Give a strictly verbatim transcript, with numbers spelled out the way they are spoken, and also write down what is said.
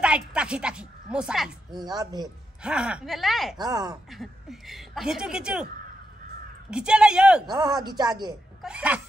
ताकी ताकी मौसा। आब भेल। हां हां भेलै। हां घिचू घिचू घिचेलै यौ। हां हां घिचा गेल। कते।